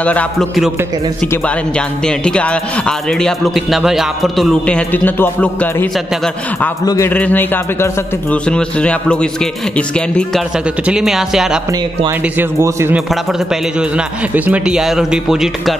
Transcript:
अगर आप लोग क्रिप्टो करेंसी के बारे में जानते हैं, ठीक है, ऑलरेडी आप लोग कितना भाई ऑफर तो लूटे हैं तो इतना तो आप लोग कर ही सकते हैं। अगर आप लोग एड्रेस नहीं कहाँ पे कर सकते तो दूसरे में आप लोग इसके स्कैन भी कर सकते हैं। तो चलिए मैं यहाँ से यार अपने कॉइन डीसीएस गो इसमें फटाफट से पहले जो है ना इसमें TRX deposit कर।